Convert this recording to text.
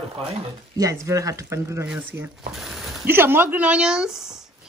To find it. Yeah, it's very hard to find green onions here. You have more green onions?